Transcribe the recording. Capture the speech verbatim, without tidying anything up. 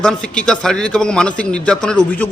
প্রধান শিক্ষিকা শারীরিক এবং মানসিক নির্যাতনের অভিযোগ।